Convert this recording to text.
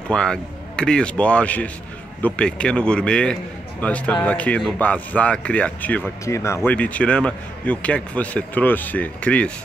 Com a Cris Borges, do Pequeno Gourmet. Nós estamos aqui no Bazar Criativo, aqui na Rua Ibitirama. E o que é que você trouxe, Cris?